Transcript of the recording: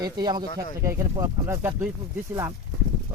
এতেই আমাকে ক্ষেত থেকে এখানে আমরা দুই দিছিলাম।